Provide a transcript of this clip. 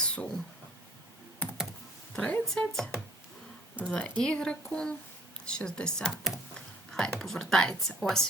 30, за Y 60. Хай повертається. Ось.